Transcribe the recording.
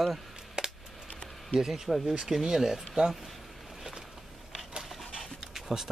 E a gente vai ver o esqueminha elétrico, tá? Afastar.